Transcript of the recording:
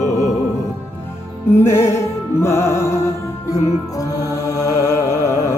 내 마음과.